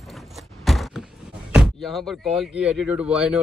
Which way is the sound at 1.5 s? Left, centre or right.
Centre.